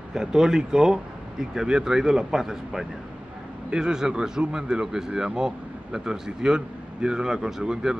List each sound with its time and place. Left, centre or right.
0.1 s speech: centre